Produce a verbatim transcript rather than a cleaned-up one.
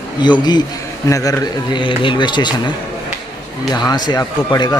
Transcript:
योगी नगर रे, railway station है। यहाँ से आपको पड़ेगा।